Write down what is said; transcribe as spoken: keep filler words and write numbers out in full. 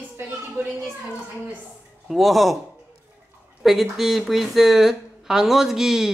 Spaghetti bolognese hangus-hangus. Wow. Spaghetti perisa hangus gi.